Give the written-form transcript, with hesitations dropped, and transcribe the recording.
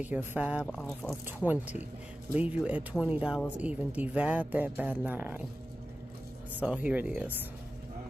Your 5 off of 20. Leave you at $20 even. Divide that by 9. So here it is.